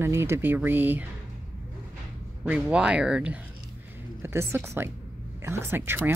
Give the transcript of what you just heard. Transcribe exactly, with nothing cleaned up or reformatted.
Need to be re rewired, but this looks like, it looks like trampoline.